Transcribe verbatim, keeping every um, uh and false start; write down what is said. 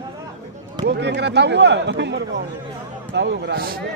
वो क्या करा था वो? ताऊ घबरा।